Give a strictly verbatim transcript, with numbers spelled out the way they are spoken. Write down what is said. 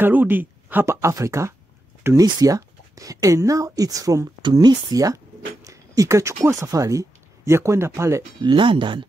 Ikarudi hapa Afrika, Tunisia, and now it's from Tunisia ikachukua safari ya kwenda pale London.